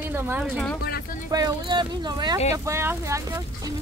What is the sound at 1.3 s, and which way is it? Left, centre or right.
Speech, centre.